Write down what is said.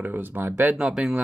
It was my bed not being